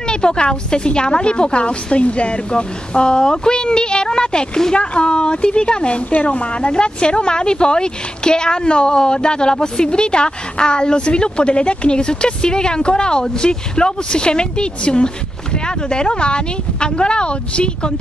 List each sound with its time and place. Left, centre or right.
0.1 s a woman's voice: left